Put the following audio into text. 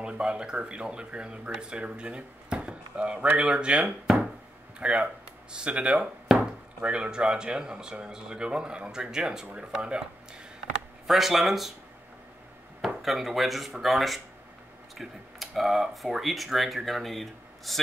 Buy liquor if you don't live here in the great state of Virginia. Regular gin. I got Citadelle. Regular dry gin. I'm assuming this is a good one. I don't drink gin, so we're going to find out. Fresh lemons. Cut into wedges for garnish. Excuse me. For each drink, you're going to need 6.